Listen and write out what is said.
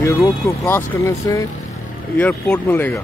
ये रोड को क्रॉस करने से एयरपोर्ट मिलेगा।